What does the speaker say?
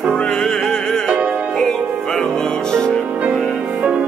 Hold fellowship with.